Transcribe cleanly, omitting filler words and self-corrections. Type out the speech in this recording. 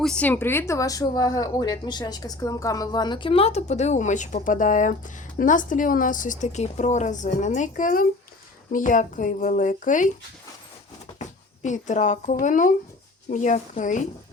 Усім привіт! До вашої уваги огляд мішечка з килимками в ванну кімнату. Подивимося, чи попадає. На столі у нас ось такий прорезинений килим, м'який великий, під раковину, м'який.